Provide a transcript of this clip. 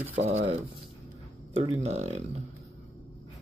5, 39.